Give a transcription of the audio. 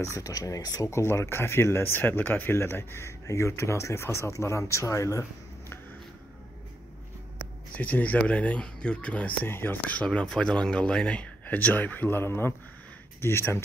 Aziz yurtdoshlar, sokollar, kafellar, sifatli kafellardan ko'rib turganingizdek fasadlar ham chiroyli. Svetilniklar bilan ko'rib turganingizdek yoritgichlar bilan foydalanganlar ajoyib xillaridan geshtam.